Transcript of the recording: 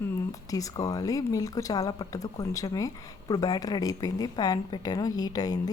తీసుకోవాలి. మిల్క్ చాలా పట్టదు, కొంచెమే. ఇప్పుడు బ్యాటర్ రెడీ అయిపోయింది. ప్యాన్ పెట్టాను, హీట్ అయింది.